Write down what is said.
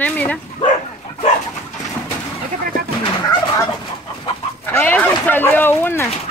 Mira. Eso salió una.